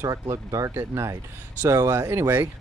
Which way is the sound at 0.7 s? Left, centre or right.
Right.